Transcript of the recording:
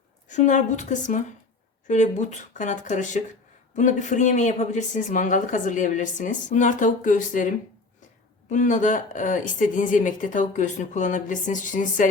Şunlar but kısmı. Şöyle but kanat karışık. Bununla bir fırın yemeği yapabilirsiniz. Mangallık hazırlayabilirsiniz. Bunlar tavuk göğüslerim. Bununla da istediğiniz yemekte tavuk göğsünü kullanabilirsiniz. Şinisel.